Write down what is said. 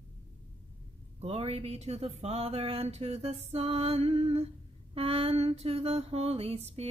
Glory be to the Father, and to the Son, and to the Holy Spirit.